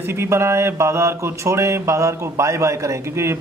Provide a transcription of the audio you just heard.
Recipe बनाएं, बाज़ार को छोड़ें, बाज़ार को बाय बाय करें, क्योंकि ये।